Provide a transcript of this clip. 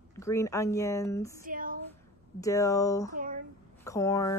Green onions, dill, corn.